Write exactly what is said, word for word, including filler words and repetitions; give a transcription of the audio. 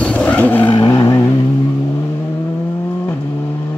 (no speech)